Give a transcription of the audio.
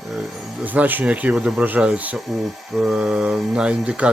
Значення, які відображаються на індикаторі.